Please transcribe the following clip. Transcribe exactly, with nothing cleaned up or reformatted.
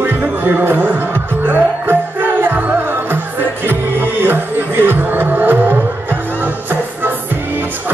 На кино. Да прекалявам с ракия и вино. Казвам честно всичко.